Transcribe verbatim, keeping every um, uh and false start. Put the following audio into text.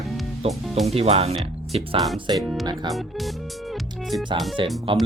ตรงตรงที่วางเนี่ย สิบสาม เซนนะครับ สิบสาม เซนความ